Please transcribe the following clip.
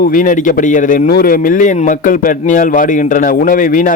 வீணடிக்கப்படுகிறது. 100 million மக்கள் பட்டினியால் வாடுகின்றனர். உணவை வீணாக்க.